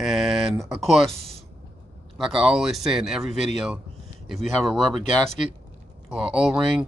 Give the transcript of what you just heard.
And of course, like I always say in every video, if you have a rubber gasket or O-ring,